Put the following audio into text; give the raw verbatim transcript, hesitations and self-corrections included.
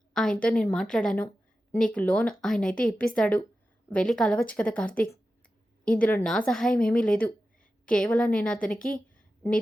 ఆయనతో నేను మాట్లాడాను. నీకు లోన్ ఆయనైతే ఇప్పిస్తాడు. వెళ్ళి కలవచ్చు కదా కార్తీక్. ఇందులో నా సహాయం ఏమీ లేదు. కేవలం నేను అతనికి నీ.